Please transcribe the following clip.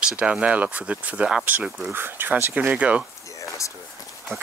So down there, look, for the absolute roof. Do you fancy giving it a go? Yeah, let's do it.